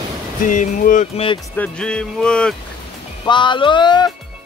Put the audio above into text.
Teamwork makes the dream work. Palo!